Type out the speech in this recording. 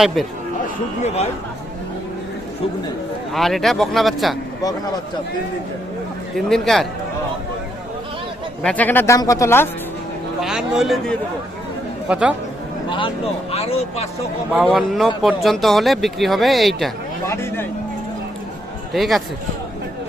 টাইপের। শুকনে ভাই, শুকনে। আর এটা বকনা বাচ্চা? বকনা বাচ্চা, 3 দিন। 3 দিনকার। বেচা কেনার দাম কত লাস্ট? 52 হলে দিয়ে দেবো। কত? 52, আরো 500 কম। 52 পর্যন্ত হলে বিক্রি হবে এইটা। বাড়ি নাই। ঠিক আছে।